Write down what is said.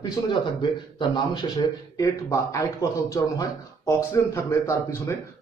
পিছনে যা থাকবে তার নামের শেষে এট বা আইট কথা উচ্চারণ হয়। অক্সিজেন থাকলে তার পিছনে